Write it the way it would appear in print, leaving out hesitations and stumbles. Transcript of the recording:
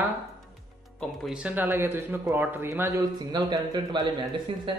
Composition डाला गया, तो इसमें clotrimazole single content वाले मेडिसिन है।